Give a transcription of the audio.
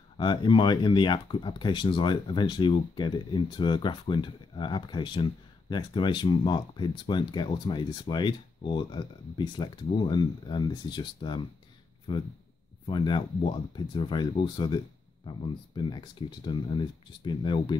In the applications, I eventually will get it into a graphical application. The exclamation mark PIDs won't get automatically displayed or be selectable, and this is just for finding out what other PIDs are available, so that that one's been executed and it's just been, they're all being